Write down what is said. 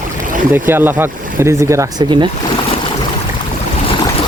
দেখি আল্লাহ পাক রিজিকে রাখছে কিনা।